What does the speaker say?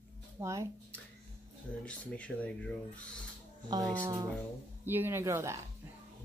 Why? Just to make sure that it grows nice and well. You're gonna grow that.